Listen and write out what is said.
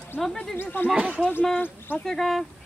90 डिग्रीसम्मको खोजमा खसेका।